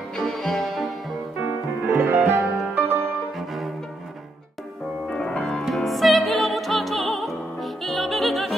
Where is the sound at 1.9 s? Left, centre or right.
Right.